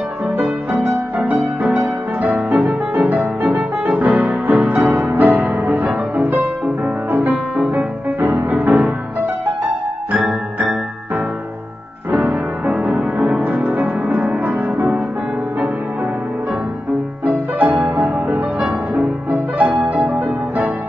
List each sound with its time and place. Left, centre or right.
0.7 s music: right
12.6 s music: right
17.7 s music: right
19.6 s music: right